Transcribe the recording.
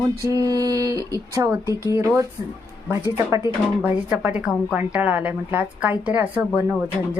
ची इच्छा होती की रोज भाजी चपाती खाऊन, भाजी चपाती खाऊन कंटाळा आलाय. म्हटलं आज काहीतरी असं बनव.